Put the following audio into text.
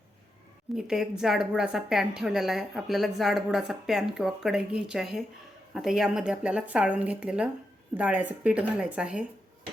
मी ते एक जाडबुडाचा पॅन ठेवलेला आहे. आपल्याला जाडबुडाचा पॅन किंवा कढई घ्यायची आहे. आता यामध्ये आपल्याला चाळून घेतलेलं डाळ्याचं पीठ घालायचं आहे.